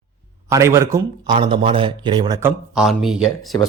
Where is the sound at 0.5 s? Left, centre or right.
Centre.